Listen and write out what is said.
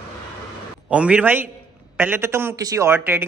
ओमवीर भाई, पहले तो तुम किसी और ट्रेडिंग।